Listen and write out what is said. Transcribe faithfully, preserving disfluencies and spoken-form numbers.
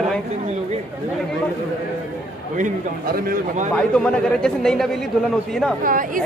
मिलोगे? भाई तो मना कर रहे, जैसे नई नवेली दुल्हन होती है ना। हाँ, इस।